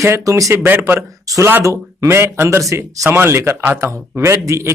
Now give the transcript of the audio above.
है, तुम इसे बेड पर सुला दो, मैं अंदर से सामान लेकर आता हूँ। Wait the.